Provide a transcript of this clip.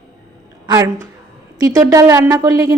আর তিতর ডাল রান্না করলে।